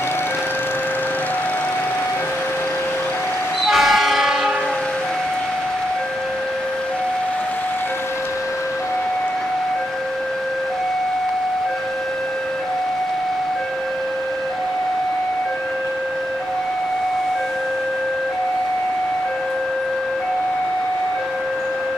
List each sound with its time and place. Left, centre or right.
3.6 s train: centre